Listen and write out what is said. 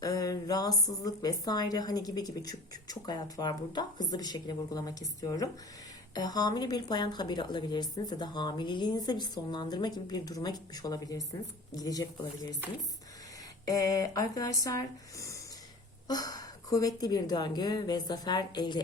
Rahatsızlık vesaire hani gibi gibi çok, çok hayat var burada. Hızlı bir şekilde vurgulamak istiyorum. Hamile bir bayan haberi alabilirsiniz ya da hamileliğinize bir sonlandırma gibi bir duruma gitmiş olabilirsiniz. Gidecek olabilirsiniz. Arkadaşlar, kuvvetli bir döngü ve zafer elde.